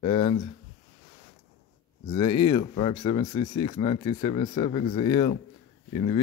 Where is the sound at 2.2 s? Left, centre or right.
Left.